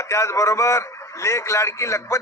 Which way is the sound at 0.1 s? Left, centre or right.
Left.